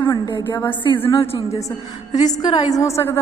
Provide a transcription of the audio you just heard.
ونڈیا گیا وا۔ Seasonal changes, risk rise ہو سکدا۔